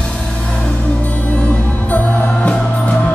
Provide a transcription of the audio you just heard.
(no speech)